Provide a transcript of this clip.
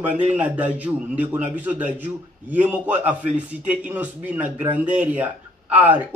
Bandeli na Dadju, ndeko na biso Dadju, ye moko afélicité Innoss'B na grandeur ya art.